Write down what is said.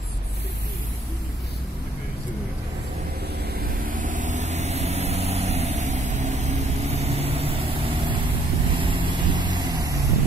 (no speech)